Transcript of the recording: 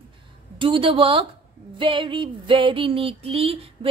Do the work very, very neatly.